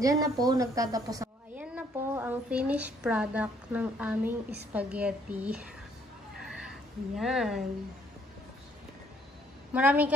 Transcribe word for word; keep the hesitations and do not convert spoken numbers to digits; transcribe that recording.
Diyan na po nagtatapos. Ayan na po ang finished product ng aming spaghetti. Ayan. Marami.